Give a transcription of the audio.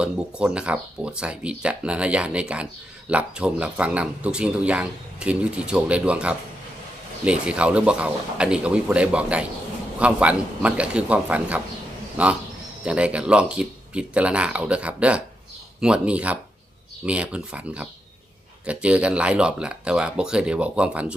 วนบุคคลนะครับ โปรดใส่วิจารณญาณในการรับชมรับฟังนำทุกสิ่งทุกอย่างขึ้นอยู่ที่โชคและดวงครับ เลขสิเขาหรือบ่เขาอันนี้ก็มีผู้ใดบอกได้ความฝันมันก็คือความฝันครับเนาะจังใดก็ลองคิดพิจารณาเอาเด้อครับ เด้อ งวดนี้ครับ แม่เพิ่นฝันครับ ก็เจอกันหลายรอบละแต่ว่าบ่เคยได้บอกความฝัน